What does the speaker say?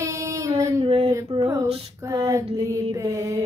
And reproach gladly bear.